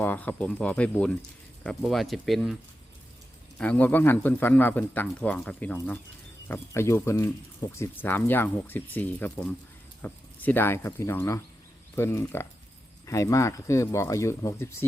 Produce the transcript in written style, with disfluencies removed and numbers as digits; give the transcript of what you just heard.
ครับผมพ่อไพบูลย์ครับบ่ว่าจะเป็น งวดวังหันเพิ่นฝันว่าเพิ่นตั้งท้องครับพี่น้องเนาะครับอายุเพิ่น63ย่าง64ครับผมครับเสียดายครับพี่น้องเนาะเพิ่นก็ ให้มากก็คือบอกอายุ